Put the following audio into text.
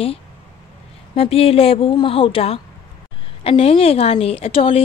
မပြေလည်ဘူးမဟုတ်တာ။အနည်းငယ်ကနေအတော်လေး။